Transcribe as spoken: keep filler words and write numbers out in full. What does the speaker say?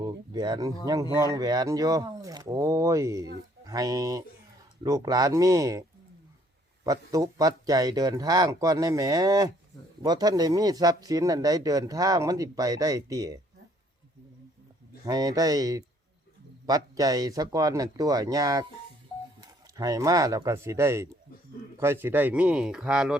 แหวนยังห่วงแหวนอยู่ โอ้ย ให้ลูกหลานมี ปัจตุปัจจัยเดินทางก่อนได้แหม บ่ท่านได้มีทรัพย์สินอันใดเดินทางมันสิไปได้ติ ให้ได้ ปัจจัยสะก่อนนั่นตัวยาก ให้มาแล้วก็สิได้ ค่อยสิได้มีค่ารถ